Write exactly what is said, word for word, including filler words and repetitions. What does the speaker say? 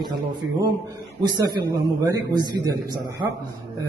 يتهلاو فيهم، والسفير اللهم بارك وزد في ذلك بصراحة.